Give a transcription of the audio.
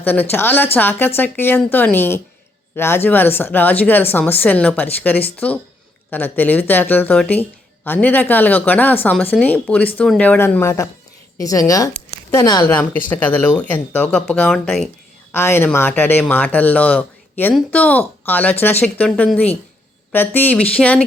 అతను చాలా చాకచక్యంతో రాజుగారి సమస్యలను పరిష్కరిస్తూ తన తెలివితేటలతోటి అన్ని రకాలుగా కూడా ఆ సమస్యని పూరిస్తూ ఉండేవాడు అనమాట. నిజంగా తెనాలి రామకృష్ణ కథలు ఎంతో గొప్పగా ఉంటాయి. ఆయన మాట్లాడే మాటల్లో ఎంతో ఆలోచన శక్తి ఉంటుంది. ప్రతి విషయానికి.